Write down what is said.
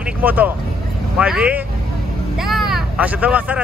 Picnic Moto. Mai vii? Da! Așteptăm la seara.